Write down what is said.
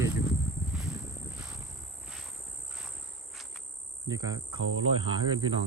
อยู่ นี่ก็เขา 105 คือกันพี่น้อง